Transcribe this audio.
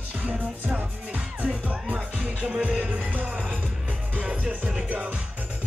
Get on top of me, take off my cage, I'm an animal. Girl, just let it go.